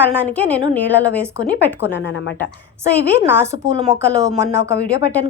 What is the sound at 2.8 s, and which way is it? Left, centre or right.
A woman's voice, centre.